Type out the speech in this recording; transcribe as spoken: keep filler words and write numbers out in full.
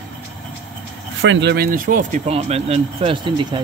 Friendlier in the swarf department than first indicated.